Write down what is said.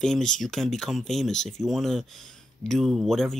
Famous, you can become famous. If you want to do whatever.